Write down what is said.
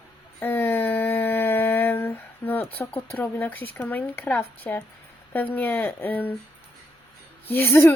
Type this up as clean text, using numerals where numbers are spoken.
No, co kot robi na Krzyśka Minecrafcie? Pewnie. Jezu.